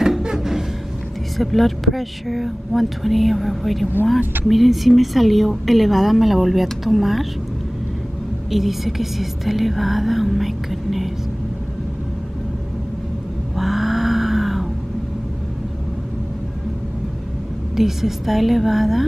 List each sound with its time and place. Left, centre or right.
0.2 s music: centre
1.4 s a woman's voice: centre
8.5 s a woman's voice: centre
13.6 s a sound: centre
17.7 s a woman's voice: centre